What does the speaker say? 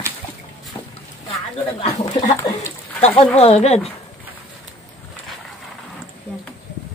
Gago, nagwawala. Takpan mo agad. Yan.